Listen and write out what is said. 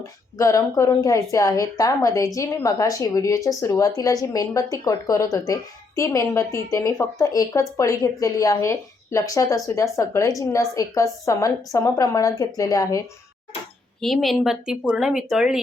गरम करून घ्यायचे आहे. त्यामध्ये जी मी मघाशी व्हिडिओच्या सुरुवातीला जी मेणबत्ती कट करत होते, ती मेणबत्ती इथे मी फक्त एकच पळी घेतलेली आहे. लक्षात असू द्या, सगळे जिन्नस एकच समप्रमाणात घेतलेले आहे. ही मेणबत्ती पूर्ण वितळली.